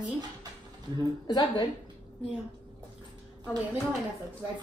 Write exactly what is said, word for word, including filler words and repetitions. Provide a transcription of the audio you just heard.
Mm-hmm. Is that good? Yeah. Oh wait, let me go on my Netflix. I